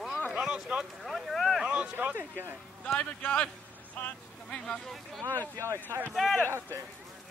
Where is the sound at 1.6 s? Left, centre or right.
Right.